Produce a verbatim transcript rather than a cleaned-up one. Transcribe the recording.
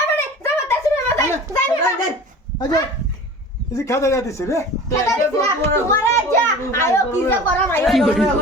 যাবা তাসুন যাই যাই। আচ্ছা, এই যে খাদা দিছে রে। খেদা দিছি না তোমারে যা আয়ো কি যে করা মাইও।